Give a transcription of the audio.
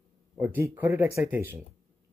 or decoded excitation.